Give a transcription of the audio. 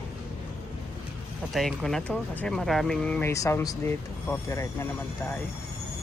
Patayin ko na to kasi maraming may sounds dito. Copyright na naman tayo.